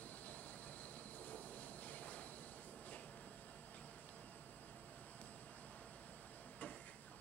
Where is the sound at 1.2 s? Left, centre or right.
Left.